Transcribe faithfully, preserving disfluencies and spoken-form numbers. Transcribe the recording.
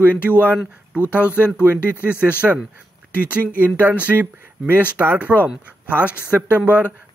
Twenty one two thousand twenty three session teaching internship may start from first September.